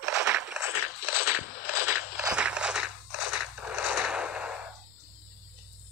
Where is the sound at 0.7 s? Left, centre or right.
Left.